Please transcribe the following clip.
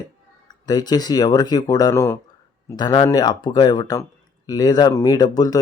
దయచేసి ఎవరికి కూడాను ధనాన్ని అప్పుగా ఇవ్వటం లేదా మీ డబ్బులతో.